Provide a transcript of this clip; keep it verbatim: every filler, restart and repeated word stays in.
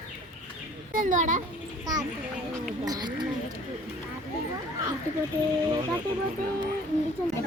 എന്തുവാടാ? കാട്ടുപോത്തേ, കാട്ടുപോത്തേ.